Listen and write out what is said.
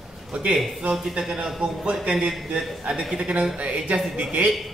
Okay, so kita kena convertkan dia ada, kita kena adjust sedikit.